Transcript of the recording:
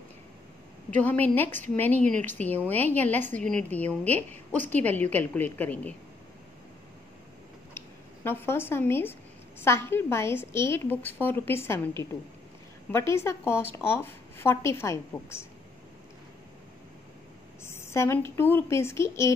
जो हमें next many units दिए हुए हैं या लेस यूनिट दिए होंगे उसकी वैल्यू कैलकुलेट करेंगे। Now first sum is Sahil buys 8 books for ₹72. What is the cost of 45 books? 72 rupees की 8